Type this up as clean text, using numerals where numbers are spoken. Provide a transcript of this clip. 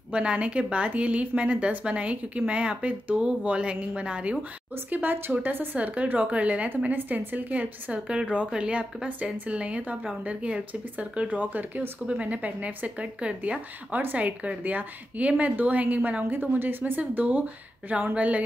बनाने के बाद ये लीफ मैंने 10 बनाई है क्योंकि मैं यहाँ पे 2 वॉल हैंगिंग बना रही हूँ। उसके बाद छोटा सा सर्कल ड्रॉ कर लेना है, तो मैंने स्टेंसिल की हेल्प से सर्कल ड्रॉ कर लिया। आपके पास स्टेंसिल नहीं है तो आप राउंडर की हेल्प से भी सर्कल ड्रॉ करके उसको भी मैंने पेन नाइफ से कट कर दिया और साइड कर दिया। ये मैं 2 हैंगिंग बनाऊँगी तो मुझे इसमें सिर्फ 2 राउंड वाले।